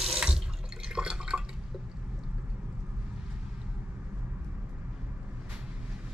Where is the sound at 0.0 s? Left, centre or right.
Centre.